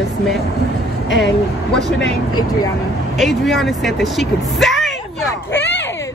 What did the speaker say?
Just met. And what's your name? Adriana. Adriana said that she could sing, y'all. I can.